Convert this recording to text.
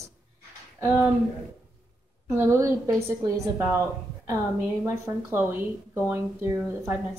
The movie basically is about me and my friend Chloe going through the Five Nights.